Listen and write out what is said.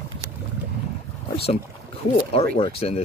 There's some cool artworks in this.